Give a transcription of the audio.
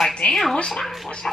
Like, damn, what should I